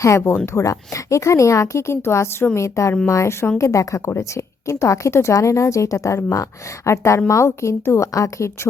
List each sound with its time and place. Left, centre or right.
0.3 s speech: left
0.6 s a woman's voice: left